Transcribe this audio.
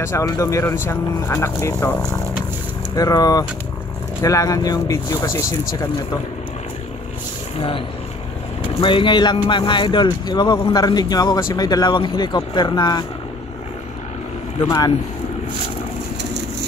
Sa although meron siyang anak dito. Pero kailangan yung video kasi send sa kanya to. Yan. Maingay lang mga idol. Ewan ko kung narinig nyo ako kasi may dalawang helicopter na dumaan.